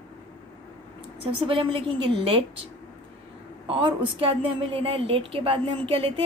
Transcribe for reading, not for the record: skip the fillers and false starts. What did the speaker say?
सबसे पहले हम लिखेंगे लेट, और उसके बाद में हमें लेना है, लेट के बाद में हम क्या लेते हैं?